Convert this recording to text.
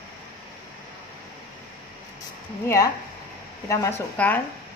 Ini ya, kita masukkan.